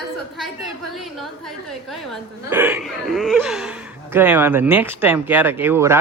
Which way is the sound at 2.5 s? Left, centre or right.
Centre.